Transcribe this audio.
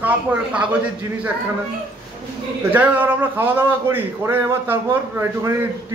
কাপড় কাগজের জিনিস একখানা। তো যাই হোক, আমরা খাওয়া দাওয়া করি, করে এবার তারপর একটুখানি।